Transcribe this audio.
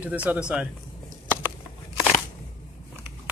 To this other side.